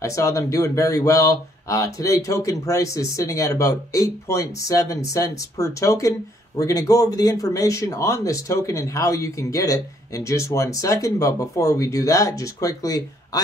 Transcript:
I saw them doing very well. Today, token price is sitting at about 8.7 cents per token. We're going to go over the information on this token and how you can get it in just 1 second. But before we do that, just quickly,